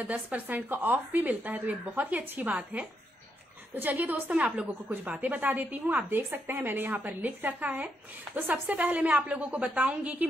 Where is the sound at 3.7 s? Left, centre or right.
Right.